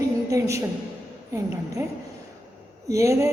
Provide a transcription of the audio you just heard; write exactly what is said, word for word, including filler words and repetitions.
Intention ఏంటంటే ఏదైతే.